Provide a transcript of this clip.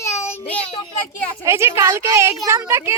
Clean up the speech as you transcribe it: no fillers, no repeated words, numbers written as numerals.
এই যে কালকে এক্সামটা কে।